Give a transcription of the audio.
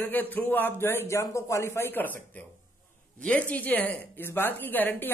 के थ्रू आप जो है एग्जाम को क्वालिफाई कर सकते हो। ये चीजें हैं, इस बात की गारंटी।